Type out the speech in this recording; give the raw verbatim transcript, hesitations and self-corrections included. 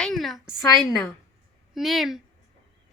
না। সাইন না। নেম।